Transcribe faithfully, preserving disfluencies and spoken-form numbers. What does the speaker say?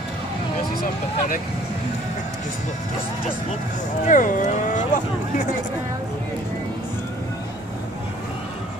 You wanna see something pathetic? Just look, just, just look for all. You're welcome.